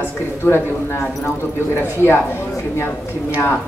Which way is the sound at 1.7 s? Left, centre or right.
Left.